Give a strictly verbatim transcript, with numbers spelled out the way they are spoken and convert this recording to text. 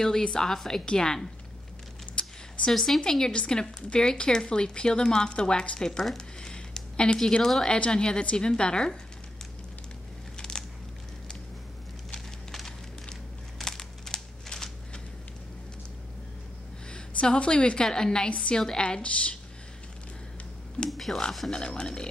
Peel these off again. So same thing, you're just gonna very carefully peel them off the wax paper. And if you get a little edge on here, that's even better. So hopefully we've got a nice sealed edge. Let me peel off another one of these.